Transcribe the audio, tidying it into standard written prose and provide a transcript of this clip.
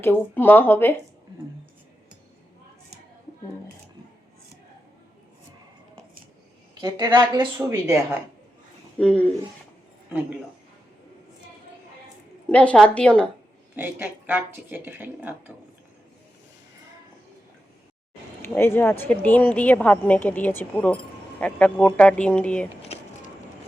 উপমা হবে। কেটে রাখলে সুবিধে হয়। এগুলো। বেশ, আর দিও না। এইটা কাটছি, কেটে ফেলি আর তো। এই যে আজকে ডিম দিয়ে ভাত মেখে দিয়েছি, পুরো একটা গোটা ডিম দিয়ে।